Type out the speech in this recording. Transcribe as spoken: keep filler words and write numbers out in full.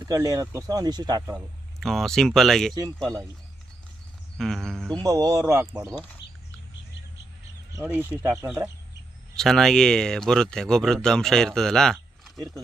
ಕಳ್ಳಿ ಅನ್ನೋದಕ್ಕೋಸ್ಕರ ಒಂದಿಷ್ಟು ಹಾಕೊಳ್ಳೋದು. ಸಿಂಪಲ್ಲಾಗಿ. ಸಿಂಪಲ್ ಆಗಿ. ಹ್ಞೂ ಹ್ಞೂ ತುಂಬ ಓವರು ಹಾಕ್ಬಾರ್ದು ನೋಡಿ, ಇಷ್ಟಿಷ್ಟು ಹಾಕೊಂಡ್ರೆ ಚೆನ್ನಾಗಿ ಬರುತ್ತೆ, ಗೊಬ್ಬರದ ಅಂಶ ಇರ್ತದಲ್ಲ. ಇರ್ತದೆ.